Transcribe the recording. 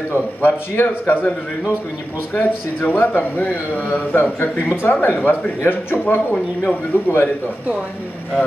Он. Вообще сказали Жириновского не пускать, все дела там, мы там как-то эмоционально восприняли. Я же ничего плохого не имел в виду, говорит он. Кто они?